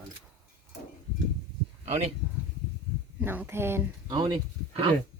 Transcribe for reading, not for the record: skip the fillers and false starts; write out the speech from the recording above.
เอานี่ น้องแทน เอานี่เอา